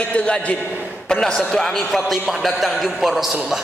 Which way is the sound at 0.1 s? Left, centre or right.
Left.